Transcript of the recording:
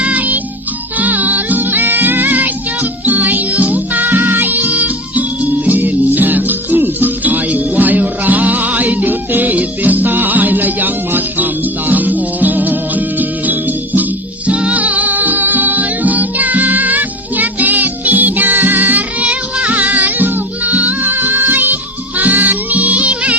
พ่อลุงเอ๋ยจงปล่อยหนูไป นี่แน่ ไอ้วายร้าย เดี๋ยวตีเสียตาย และยังมาทำสามอ้อย พ่อลุงจ๋า อย่าเตะตีด่าเรียกว่าลูกน้อย ป่านนี้แม่